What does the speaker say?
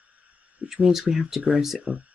which means we have to gross it up.